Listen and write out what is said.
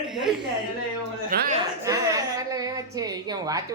હા, એટલે એમ જ છે કે હું વાંચું.